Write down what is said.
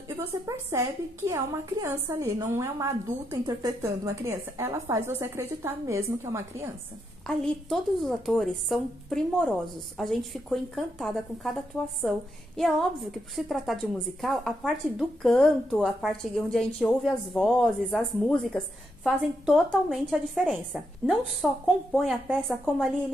E você percebe que é uma criança ali, não é uma adulta interpretando uma criança. Ela faz você acreditar mesmo que é uma criança. Ali, todos os atores são primorosos. A gente ficou encantada com cada atuação. E é óbvio que, por se tratar de um musical, a parte do canto, a parte onde a gente ouve as vozes, as músicas, fazem totalmente a diferença. Não só compõe a peça, como ali.